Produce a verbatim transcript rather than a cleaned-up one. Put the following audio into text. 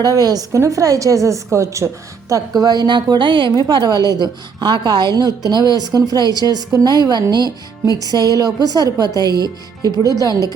వేసుకుని ఫ్రై చేసేసుకోవచ్చు. తక్కువైనా కూడా ఏమీ పర్వాలేదు. ఆ కాయల్ని ఉత్తిన వేసుకుని ఫ్రై చేసుకున్న ఇవన్నీ మిక్స్ అయ్యేలోపు సరిపోతాయి. ఇప్పుడు దొండకాయ.